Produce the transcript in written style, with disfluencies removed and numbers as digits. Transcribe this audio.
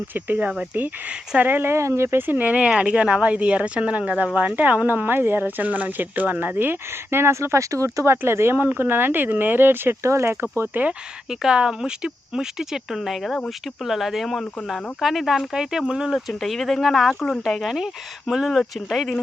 చెట్టు కాబట్టి సరేలే అని చెప్పేసి నేనే అడిగాను, అవ్వ ఇది ఎర్రచందనం కదవ్వా అంటే, అవునమ్మా ఇది ఎర్రచందనం చెట్టు అన్నది. నేను అసలు ఫస్ట్ గుర్తుపట్టలేదు, ఏమనుకున్నానంటే ఇది నేరేడు చెట్టు లేకపోతే ఇక ముష్టి చెట్టు ఉన్నాయి కదా, ముష్టి పుల్లలు అదేమో అనుకున్నాను. కానీ దానికైతే ముళ్ళులు వచ్చి ఉంటాయి, ఈ విధంగా ఆకులు ఉంటాయి కానీ ముళ్ళులు వచ్చి ఉంటాయి. దీని.